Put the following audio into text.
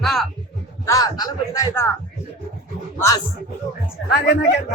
தளபதினா இதான் மாஸ்.